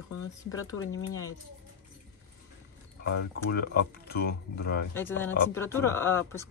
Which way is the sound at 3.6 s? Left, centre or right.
Left.